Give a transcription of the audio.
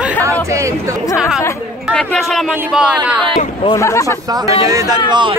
Ciao 100. Ciao. Che piace la mandibona. Oh, non lo so. Bisogna arrivare.